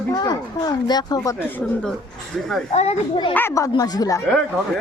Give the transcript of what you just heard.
দেখো কত সুন্দর। এই বদমাশগুলা।